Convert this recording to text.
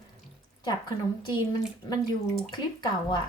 จับขนมจีนมันอยู่คลิปเก่าอ่ะ